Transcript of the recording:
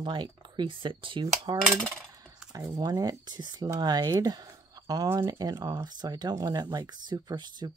Like crease it too hard. I want it to slide on and off, so I don't want it like super, super.